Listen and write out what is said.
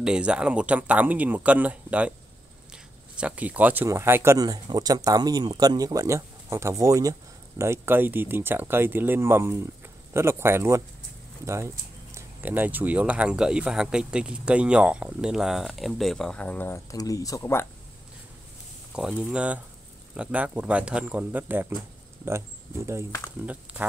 Để giá là 180.000 một cân thôi. Đấy. Chắc chỉ có chừng khoảng 2 cân này, 180.000 một cân nhé các bạn nhé. Hoàng thảo vôi nhé. Đấy, cây thì tình trạng cây thì lên mầm rất là khỏe luôn. Đấy. Cái này chủ yếu là hàng gãy và hàng cây nhỏ nên là em để vào hàng thanh lý cho các bạn. Có những lác đác một vài thân còn rất đẹp này. Đây, như đây thân rất khá.